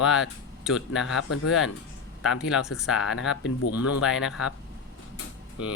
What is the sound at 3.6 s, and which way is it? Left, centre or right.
Speech, left.